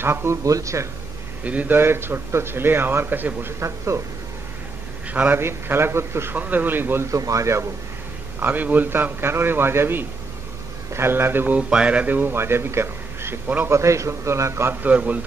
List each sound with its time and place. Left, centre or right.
0.0 s a man's voice: right
1.4 s speech: right
1.8 s a man's voice: right
3.5 s a man's voice: right
5.1 s a man's voice: right
5.4 s a man's voice: right
6.3 s speech: right
7.1 s a man's voice: right
8.4 s a man's voice: right
11.7 s a man's voice: centre; by 14.8 s right
14.8 s speech: right